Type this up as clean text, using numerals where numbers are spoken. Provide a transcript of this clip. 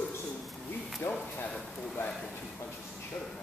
So we don't have a pullback and two punches and shut it.